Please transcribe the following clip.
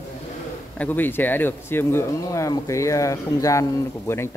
Đây, quý vị sẽ được chiêm ngưỡng một cái không gian của vườn anh.